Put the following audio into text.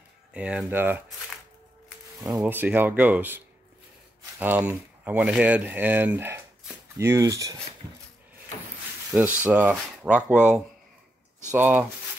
And well, we'll see how it goes. I went ahead and used this Rockwell saw.